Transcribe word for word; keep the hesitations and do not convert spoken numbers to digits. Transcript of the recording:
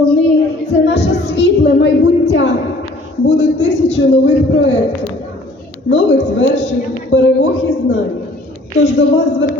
Вони – це наше світле майбуття. Будуть тисячі нових проєктів, нових звершень, перемог і знань. Тож до вас звертається.